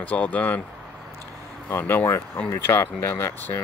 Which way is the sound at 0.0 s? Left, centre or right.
Left.